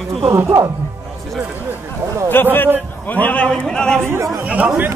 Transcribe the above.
Autour de toi. On y arrive, on arrive.